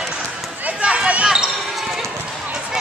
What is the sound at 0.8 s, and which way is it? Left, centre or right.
Basketball bounce, right.